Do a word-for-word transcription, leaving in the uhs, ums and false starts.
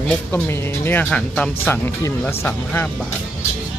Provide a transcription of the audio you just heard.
มุกก็มีเนี่ยอาหารตามสั่งอิ่มละสามสิบห้าบาท